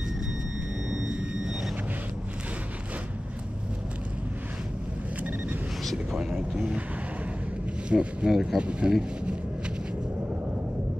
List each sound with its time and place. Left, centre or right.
0.8 s a sound: right
6.1 s speech: centre
7.9 s speech: right
8.3 s speech: centre
8.5 s speech: right